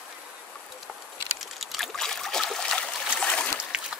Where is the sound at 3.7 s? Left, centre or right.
Centre.